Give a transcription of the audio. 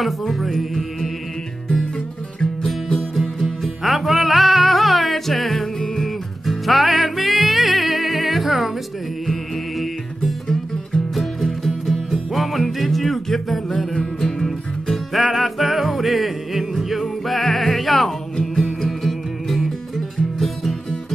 Wonderful break. I'm gonna lie and try and meet her mistake. Woman, did you get that letter that I throwed in your bag?